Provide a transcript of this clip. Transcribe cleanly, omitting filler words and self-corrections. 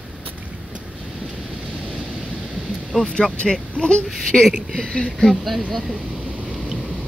Oh, I've dropped it. Oh, shit. Just drop those off.